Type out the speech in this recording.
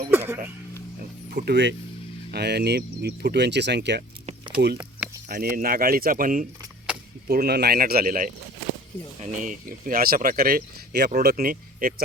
बघू शकता फुटवे आणि फुटव्यांची संख्या, फुल आणि नागाळीचा पण पूर्ण नायनाट झालेला आहे. आणि अशा प्रकारे या प्रोडक्टनी एक.